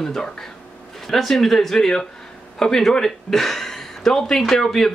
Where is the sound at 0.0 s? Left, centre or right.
Centre.